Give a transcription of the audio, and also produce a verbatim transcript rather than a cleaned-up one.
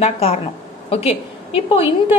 தான் காரணம். ஓகே, இப்போ இந்த